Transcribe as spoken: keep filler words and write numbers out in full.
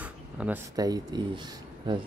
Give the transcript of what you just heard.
On a state is.